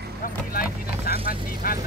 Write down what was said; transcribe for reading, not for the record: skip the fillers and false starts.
ช่องที่ไลฟ์ทีนึง 3,000 4,000